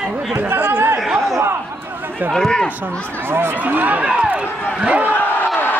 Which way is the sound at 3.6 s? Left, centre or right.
Right.